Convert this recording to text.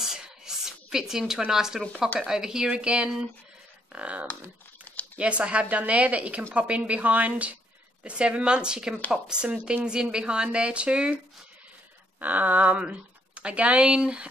Fits into a nice little pocket over here again. Yes, I have done there that you can pop in behind the 7 months. You can pop some things in behind there too. Again,